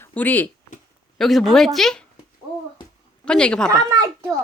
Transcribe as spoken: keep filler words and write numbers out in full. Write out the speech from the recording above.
우리 여기서 뭐 했지? 오. 건이야, 이거 봐봐. 까마도.